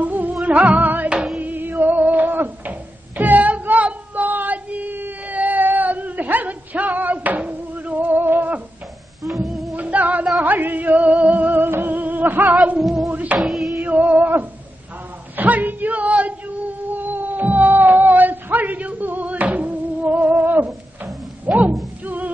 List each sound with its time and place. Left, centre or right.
0.0 s music: right
1.1 s music: centre
1.4 s a sound: right
9.3 s music: centre
9.8 s music: right
12.8 s music: centre
13.1 s music: right
13.4 s a sound: centre
13.7 s music: right
15.3 s a sound: right
22.0 s music: right